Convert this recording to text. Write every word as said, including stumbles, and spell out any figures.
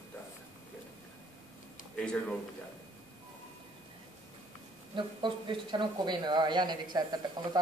Täältä tietenkään. Ei se ollut mitään. No pystytkö sä nukkuu viime yö vai jännititkö sä, että onko